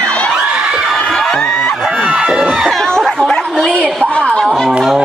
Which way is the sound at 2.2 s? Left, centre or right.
Centre.